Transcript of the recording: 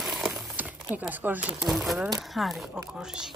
ნიკას კორჟიკი უნდა და არ იყო კორჟიკი.